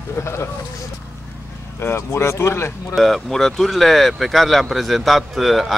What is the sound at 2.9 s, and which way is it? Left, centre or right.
Speech, centre.